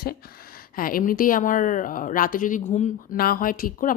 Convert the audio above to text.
হ্যাঁ, এমনিতেই আমার রাতে যদি ঘুম না হয় ঠিক করে।